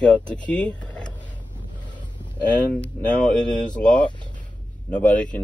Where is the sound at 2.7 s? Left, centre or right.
Centre.